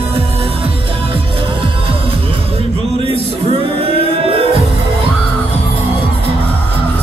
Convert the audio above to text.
Everybody scream!